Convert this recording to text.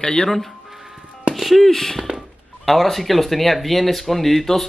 Cayeron. Sheesh. Ahora sí que los tenía bien escondiditos.